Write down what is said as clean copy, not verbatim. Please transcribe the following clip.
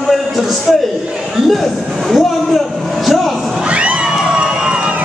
Way to the stage, Miss Wanda Johnson.